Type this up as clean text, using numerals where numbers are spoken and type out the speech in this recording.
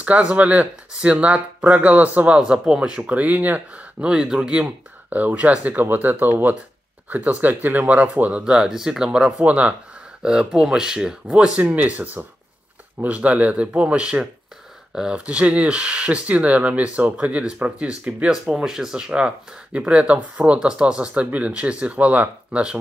Сказывали, Сенат проголосовал за помощь Украине, ну и другим участникам вот этого вот, хотел сказать, телемарафона. Да, действительно, марафона помощи. 8 месяцев мы ждали этой помощи. В течение 6, наверное, месяцев обходились практически без помощи США. И при этом фронт остался стабилен. Честь и хвала нашим.